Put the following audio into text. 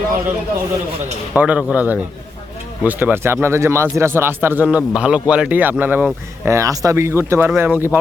পাউডারও করা যাবে। পাউডারও করা যাবে, বুঝতে পারছি। আপনাদের যে মালসিরাসর আস্তার জন্য ভালো কোয়ালিটি আপনার, এবং আস্তা বিক্রি করতে পারবে এবং কি।